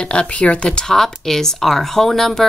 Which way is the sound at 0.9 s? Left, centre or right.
Centre.